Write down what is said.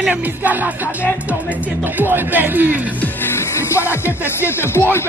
Tiene mis garras adentro, me siento Wolverine. ¿Y para qué te sientes Wolverine?